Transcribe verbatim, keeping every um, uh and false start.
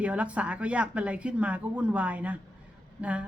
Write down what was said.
ดียวรักษาก็ยากเป็นอะไรขึ้นมาก็วุ่นวายนะ นะ